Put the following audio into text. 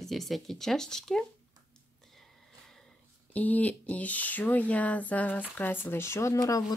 Здесь всякие чашечки. И еще я раскрасила еще одну работу.